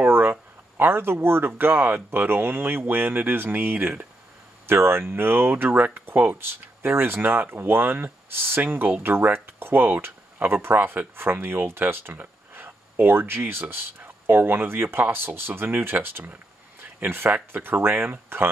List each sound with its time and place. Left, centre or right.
0.0 s speech: right